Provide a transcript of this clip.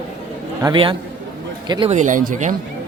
હા વિહાન, કેટલી બધી લાઈન છે કેમ?